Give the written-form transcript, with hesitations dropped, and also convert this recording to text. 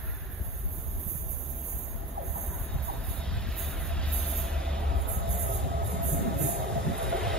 (no speech)